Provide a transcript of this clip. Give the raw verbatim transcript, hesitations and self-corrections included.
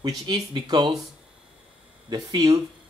Which is because the field